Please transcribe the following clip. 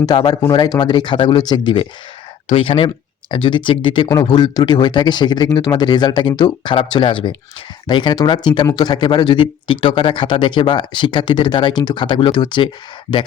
কিন্তু আবার পুনরায় তোমাদের এই খাতাগুলো চেক দিবে। তো এখানে যদি চেক দিতে কোনো ভুল ত্রুটি হয়ে থাকে, সেক্ষেত্রে কিন্তু তোমাদের রেজাল্টটা কিন্তু খারাপ চলে আসবে। তাই এখানে তোমরা চিন্তামুক্ত থাকতে পারো। যদি টিকটকাররা খাতা দেখে বা শিক্ষার্থীদের দ্বারাই কিন্তু খাতাগুলো হচ্ছে দেখা।